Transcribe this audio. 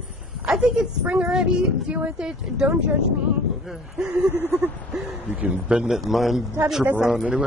I think it's spring already. Deal with it. Don't judge me. Okay. You can bend it in line, trip around anyway.